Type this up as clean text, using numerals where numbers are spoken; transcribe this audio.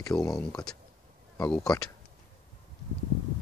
Jól magukat.